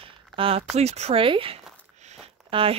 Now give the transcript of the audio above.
Please pray. I